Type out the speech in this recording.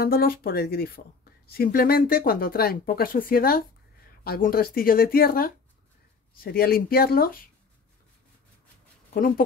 Pasándolos por el grifo. Simplemente cuando traen poca suciedad, algún restillo de tierra, sería limpiarlos con un poco.